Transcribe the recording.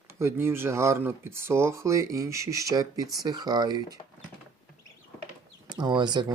Одні вже гарно підсохли, інші ще підсихають. Ось як.